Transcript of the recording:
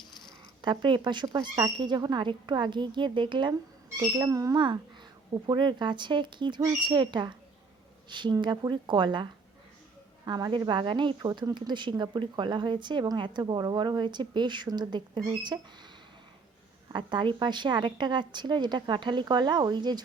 তারপরে এপাশ ওপাশ তাকিয়ে যখন আরেকটু আগিয়ে গিয়ে দেখলাম ওমা, উপরের গাছে কী ঝুলছে এটা? সিঙ্গাপুরি কলা। আমাদের বাগানে এই প্রথম কিন্তু সিঙ্গাপুরি কলা হয়েছে এবং এত বড় বড় হয়েছে, বেশ সুন্দর দেখতে হয়েছে। আর তারই পাশে আরেকটা গাছ ছিল যেটা কাঁঠালি কলা, ওই যে।